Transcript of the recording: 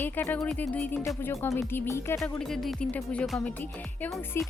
এ ক্যাটাগরিতে 2-3টা পুজো committee, B ক্যাটাগরিতে 2-3টা পুজো committee এবং সি।